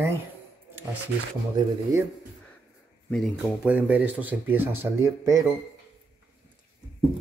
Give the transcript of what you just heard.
Así es como debe de ir. Miren, como pueden ver, estos empiezan a salir, pero